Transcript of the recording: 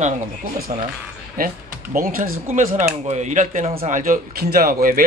나는 겁니다. 꿈에서나. 예? 멍청해서 꿈에서 나는 거예요. 일할 때는 항상 알죠? 긴장하고. 예? 매일.